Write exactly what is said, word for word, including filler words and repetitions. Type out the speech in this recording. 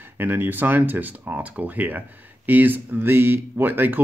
In a New Scientist article here, is the what they call